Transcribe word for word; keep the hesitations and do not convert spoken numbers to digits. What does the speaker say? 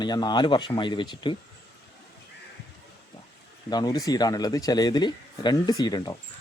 ഞാൻ നാല് വർഷമായി ഇത് വെച്ചിട്ട്. ഇതാണ് ഒരു സീഡാണുള്ളത്. ചിലതിൽ രണ്ട് സീഡ് ഉണ്ടാവും.